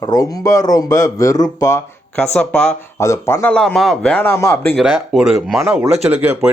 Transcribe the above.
ரொம்ப ரொம்ப வெறுப்பாக கசப்பாக அதை பண்ணலாமா வேணாமா அப்படிங்கிற ஒரு மன உளைச்சலுக்கே போயிட்டு.